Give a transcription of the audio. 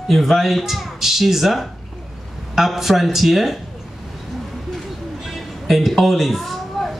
Invite Shiza up front here and Olive.